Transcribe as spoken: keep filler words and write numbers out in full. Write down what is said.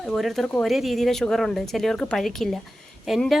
ഓരോരുത്തർക്കും ഓരോ രീതിയിലെ ഷുഗറുണ്ട്, ചിലവർക്ക് പഴുക്കില്ല. എന്റെ.